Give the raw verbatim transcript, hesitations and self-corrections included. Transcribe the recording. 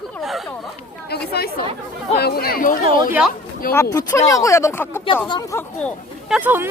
여기 써 있어. 어, 여고네. 여고 어디야? 아, 부천여고야. 넌 가깝다. 야, 너 나랑 바꿔. 야, 전.